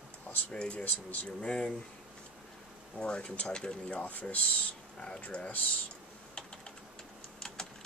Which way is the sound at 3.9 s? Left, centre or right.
Left.